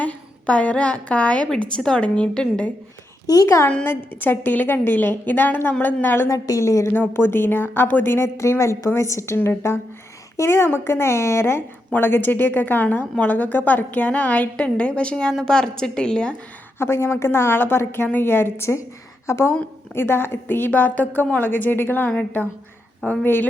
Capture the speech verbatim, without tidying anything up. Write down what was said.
പയറ് കായ പിടിച്ച് തുടങ്ങിയിട്ടുണ്ട്. ഈ കാണുന്ന ചട്ടിയിൽ കണ്ടില്ലേ, ഇതാണ് നമ്മൾ ഇന്നാൾ നട്ടില്ലായിരുന്നോ പുതിന. ആ പുതിന എത്രയും വലിപ്പം വെച്ചിട്ടുണ്ട് കേട്ടോ. ഇനി നമുക്ക് നേരെ മുളക് ചെടിയൊക്കെ കാണാം. മുളകൊക്കെ പറിക്കാനായിട്ടുണ്ട്, പക്ഷെ ഞാനൊന്ന് പറിച്ചിട്ടില്ല. അപ്പോൾ നമുക്ക് നാളെ പറിക്കാമെന്ന് വിചാരിച്ച്. അപ്പോൾ ഇതാ ഈ ഭാഗത്തൊക്കെ മുളക് ചെടികളാണ് കേട്ടോ. അപ്പം വെയിൽ.